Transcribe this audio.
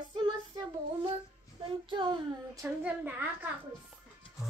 머스머스 몸은 좀 점점 나아가고 있어.